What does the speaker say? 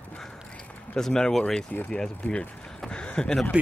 Doesn't matter what race he is, he has a beard. And a beard.